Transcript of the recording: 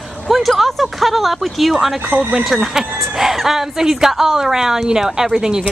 Going to also cuddle up with you on a cold winter night. So he's got all around, you know, everything you can